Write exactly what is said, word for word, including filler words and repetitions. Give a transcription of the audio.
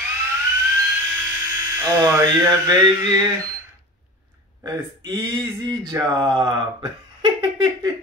Oh yeah, baby. That's easy job.